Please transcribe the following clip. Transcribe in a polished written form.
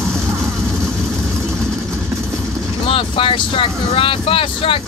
Come on, fire strike me, Ryan. Fire strike.